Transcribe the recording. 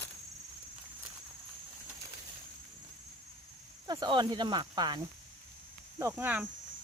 ก็สะอ่อนที่ละหมากป่านี่ ดอกงาม